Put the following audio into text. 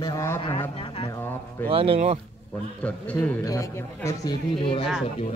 แม่ออฟนะครับ แม่ออฟเป็น 100 คนจดชื่อนะครับ FC ที่ดูไลฟ์สดอยู่